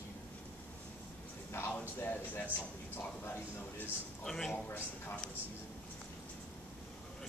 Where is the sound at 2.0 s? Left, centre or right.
Left.